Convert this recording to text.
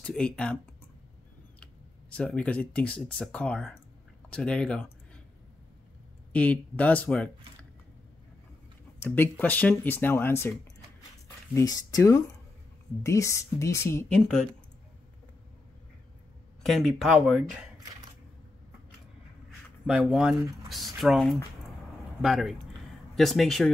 To 8 amp. So because it thinks it's a car. So there you go. It does work. The big question is now answered. These two, this DC input can be powered by one strong battery. Just make sure you